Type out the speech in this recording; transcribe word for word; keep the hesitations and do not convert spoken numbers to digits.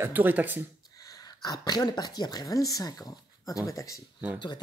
À Tour et Taxis. Après, on est parti, après vingt-cinq ans, à Tour et Taxis. Ouais. Tour et.